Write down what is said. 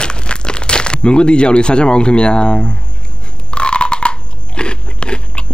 မင်းကွတ်သီးခြောက်လေးစားကြပါဦးခင်ဗျာ။